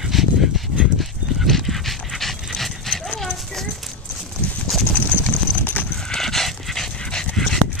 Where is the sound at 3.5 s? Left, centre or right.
Centre.